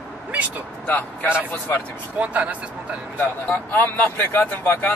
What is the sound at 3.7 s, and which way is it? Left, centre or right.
Speech, left.